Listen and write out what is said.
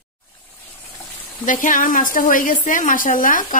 দেখেন আমার মাছটা হয়ে গেছে মাশাআল্লাহ।